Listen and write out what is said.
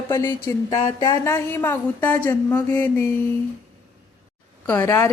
पली चिंता त्या नाही मागुता जन्म घेणे. करा.